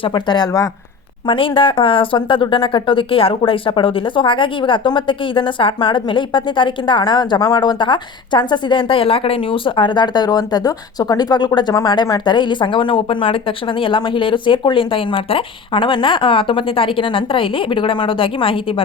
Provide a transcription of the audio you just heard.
ಇಷ್ಟಪಡ್ತಾರೆ ಅಲ್ವಾ? ಮನೆಯಿಂದ ಸ್ವಂತ ದುಡ್ಡನ್ನು ಕಟ್ಟೋದಕ್ಕೆ ಯಾರೂ ಕೂಡ ಇಷ್ಟಪಡೋದಿಲ್ಲ. ಸೊ ಹಾಗಾಗಿ ಇವಾಗ 19ಕ್ಕೆ ಇದನ್ನು ಸ್ಟಾರ್ಟ್ ಮಾಡಿದ್ಮೇಲೆ 20ನೇ ತಾರೀಕಿಂದ ಹಣ ಜಮಾ ಮಾಡುವಂತಹ ಚಾನ್ಸಸ್ ಇದೆ ಅಂತ ಎಲ್ಲ ಕಡೆ ನ್ಯೂಸ್ ಹರಿದಾಡ್ತಾ ಇರುವಂಥದ್ದು. ಸೊ ಖಂಡಿತವಾಗ್ಲೂ ಕೂಡ ಜಮಾ ಮಾಡೇ ಮಾಡ್ತಾರೆ. ಇಲ್ಲಿ ಸಂಘವನ್ನು ಓಪನ್ ಮಾಡಿದ ತಕ್ಷಣನೇ ಎಲ್ಲ ಮಹಿಳೆಯರು ಸೇರ್ಕೊಳ್ಳಿ ಅಂತ ಏನು ಮಾಡ್ತಾರೆ, ಹಣವನ್ನು 19ನೇ ತಾರೀಕಿನ ನಂತರ ಇಲ್ಲಿ ಬಿಡುಗಡೆ ಮಾಡೋದಾಗಿ ಮಾಹಿತಿ.